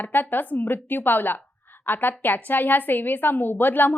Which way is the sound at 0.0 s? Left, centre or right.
Left.